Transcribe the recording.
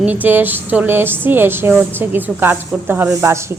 নিচে চলে এসেছি, এসে হচ্ছে কিছু কাজ করতে হবে, বাসি।